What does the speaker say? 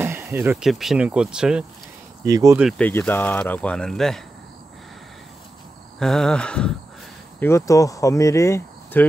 이렇게 피는 꽃을 이고들빼기다 라고 하는데, 이것도 엄밀히